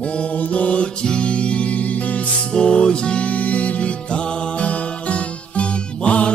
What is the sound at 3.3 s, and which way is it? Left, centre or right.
Music, left.